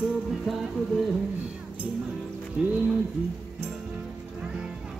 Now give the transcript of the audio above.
O bucată de om, ce mai zic?